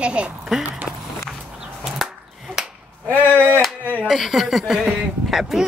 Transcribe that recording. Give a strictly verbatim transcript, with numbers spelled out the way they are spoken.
Hey, happy birthday. Happy.